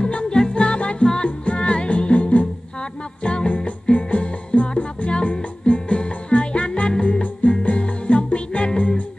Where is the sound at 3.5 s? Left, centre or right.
Left.